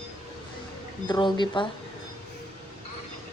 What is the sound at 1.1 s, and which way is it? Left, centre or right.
Speech, centre.